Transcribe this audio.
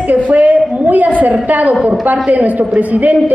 Que fue muy acertado por parte de nuestro presidente.